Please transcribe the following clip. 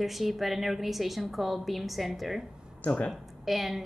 Internship at an organization called Beam Center. Okay. And